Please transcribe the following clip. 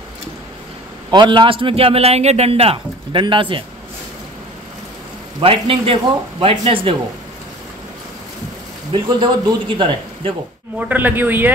और लास्ट में क्या मिलाएंगे, डंडा। डंडा से वाइटनिंग देखो, वाइटनेस देखो, बिल्कुल देखो दूध की तरह। देखो मोटर लगी हुई है।